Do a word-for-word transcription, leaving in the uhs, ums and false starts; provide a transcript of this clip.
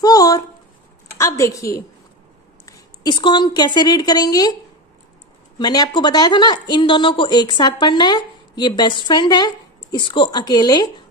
Four. अब देखिए इसको हम कैसे रीड करेंगे। मैंने आपको बताया था ना, इन दोनों को एक साथ पढ़ना है, ये बेस्ट फ्रेंड है, इसको अकेले।